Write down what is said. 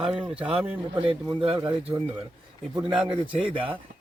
சாமியும் இப்போ நேற்று முந்தின நாள் கதைச்சு சொன்னவர். இப்படி நாங்கள் இது செய்தால்.